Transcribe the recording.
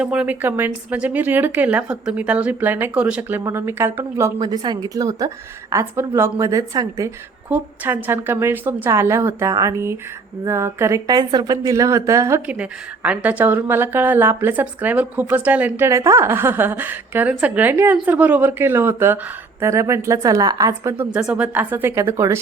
त्यामुळे मी कमेंट्स म्हणजे me read केला फक्त, मी त्याला रिप्लाय नाही करू शकले, म्हणून मी काल पण व्लॉगमध्ये सांगितलं होतं, आज पण व्लॉगमध्येच सांगते. खूप छान छान कमेंट्स तुमच्या आल्या होत्या आणि करेक्ट आन्सर पण दिलं होतं, हो की नाही? आणि त्याच्यावरून मला कळालं आपले सबस्क्रायबर खूपच टॅलेंटेड आहेत हा, कारण सगळ्यांनी आन्सर बरोबर केलं होतं. तर म्हटलं चला आज पण तुमच्यासोबत असंच एखादं कोडं.